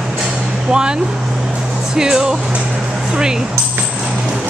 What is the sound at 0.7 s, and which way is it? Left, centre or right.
Speech, centre.